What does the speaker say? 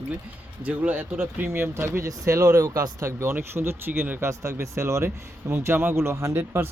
যেগুলো এতটা প্রিমিয়াম থাকবে যে সেলোয়ারেও কাজ থাকবে, অনেক সুন্দর চিকেনের কাজ থাকবে সেলোয়ারে। এবং জামাগুলো 100%